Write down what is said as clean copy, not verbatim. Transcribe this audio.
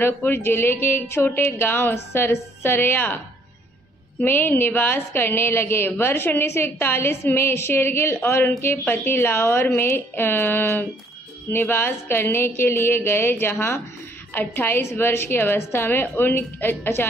गोरखपुर जिले के एक छोटे गांव सरसरिया में निवास करने लगे। वर्ष 1941 में शेरगिल और उनके पति लाहौर में निवास करने के लिए गए, जहां 28 वर्ष की अवस्था में उन अचानक।